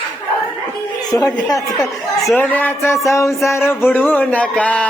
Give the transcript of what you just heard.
सोन्याचा संसार बुडवू नका.